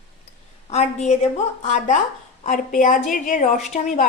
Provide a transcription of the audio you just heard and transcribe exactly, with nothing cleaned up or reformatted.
আর দিয়ে দেব আদা আর পেঁয়াজের যে রসটা আমি।